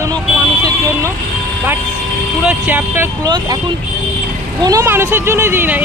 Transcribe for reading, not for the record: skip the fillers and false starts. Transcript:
কোনো মানুষের জন্য, বাট পুরো চ্যাপ্টার ক্লোজ। এখন কোনো মানুষের জন্যই দিই না।